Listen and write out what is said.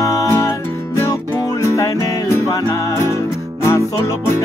Me oculta en el panal, mas solo porque.